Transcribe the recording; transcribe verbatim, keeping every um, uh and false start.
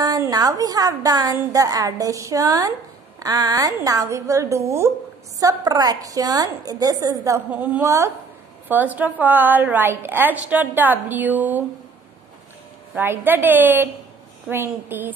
Now we have done the addition and now we will do subtraction. This is the homework. First of all, write H dot W, write the date twenty.